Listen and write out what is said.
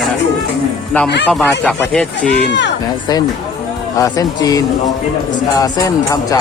นำเข้ามาจากประเทศจีนนะเส้นจีน เส้นทำจาก